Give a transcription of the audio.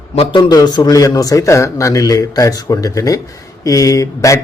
ಮತ್ತೊಂದು ಸುರುಳಿಯನ್ನು ಸಹಿತ ನಾನಿಲ್ಲಿ ತಯಾರಿಸಿಕೊಂಡಿದ್ದೇನೆ. ಈ ಬ್ಯಾಟ್.